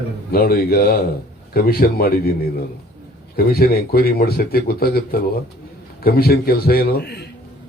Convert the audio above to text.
ನಾನು ಈಗ ಕಮಿಷನ್ ಮಾಡಿದ್ದೀನಿ. ನಾನು ಕಮಿಷನ್ ಎಂಕ್ವೈರಿ ಮಾಡಿ ಸತ್ಯ ಗೊತ್ತಾಗುತ್ತಲ್ವಾ? ಕಮಿಷನ್ ಕೆಲಸ ಏನು?